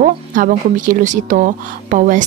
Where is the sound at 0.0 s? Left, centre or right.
Right.